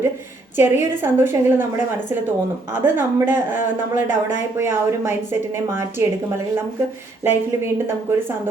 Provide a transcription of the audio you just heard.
ചെറിയൊരു സന്തോഷമെങ്കിലും നമ്മുടെ മനസ്സിൽ തോന്നും. അത് നമ്മൾ ഡൗണായി പോയി ആ ഒരു മൈൻഡ് സെറ്റിനെ മാറ്റിയെടുക്കും. അല്ലെങ്കിൽ നമുക്ക് ലൈഫിൽ വീണ്ടും നമുക്കൊരു സന്തോഷം.